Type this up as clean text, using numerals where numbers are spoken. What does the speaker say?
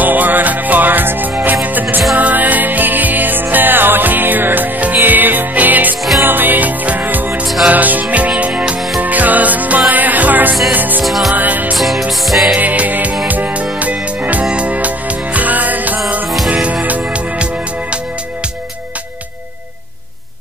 Torn apart. If the time is now here, if it's coming through, touch me, 'cause my heart says it's time to say I love you.